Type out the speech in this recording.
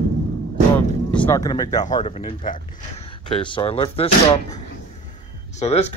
Well, it's not going to make that hard of an impact. Okay, so I lift this up. So this